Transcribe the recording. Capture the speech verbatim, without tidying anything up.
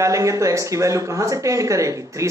डालेंगे तो x की वैल्यू कहां से टेंड करेगी, थ्री।